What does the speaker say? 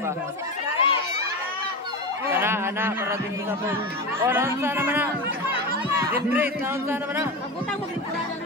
Ana, ana, para din sa po. Oh, naunsa naman na. Din Grace, naunsa naman na. Butang mo.